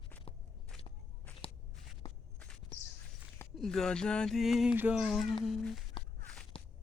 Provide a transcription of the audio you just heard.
গজারি।